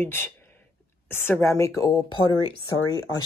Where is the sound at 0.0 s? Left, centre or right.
Centre.